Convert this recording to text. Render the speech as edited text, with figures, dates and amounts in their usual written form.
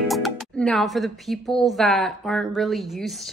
Now, for the people that aren't really used